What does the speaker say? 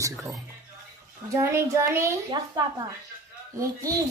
सिखाओ। Johnny Johnny. Yes, Papa. ये।